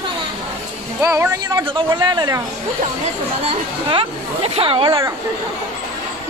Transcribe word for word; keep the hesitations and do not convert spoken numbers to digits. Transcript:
我我说你咋知道我来了呢？我刚才知道的。啊？你看我了这？